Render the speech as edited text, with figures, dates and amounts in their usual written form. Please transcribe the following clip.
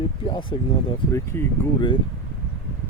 Piasek nad Afryki i góry.